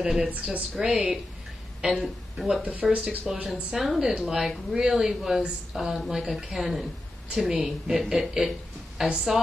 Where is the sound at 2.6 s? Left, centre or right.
Right.